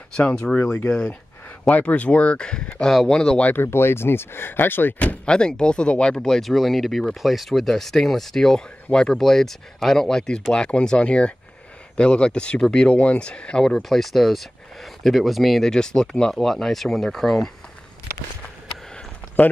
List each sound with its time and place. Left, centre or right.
0.1 s speech: centre
2.9 s speech: centre
3.2 s speech: centre
3.6 s speech: left; by 13.7 s centre
13.8 s speech: centre